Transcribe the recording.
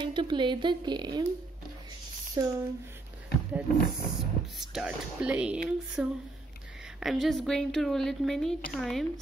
To play the game. So let's start playing. So I'm just going to roll it many times.